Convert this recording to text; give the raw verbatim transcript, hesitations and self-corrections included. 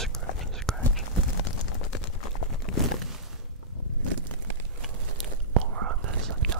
Scratch, scratch. Over on this side.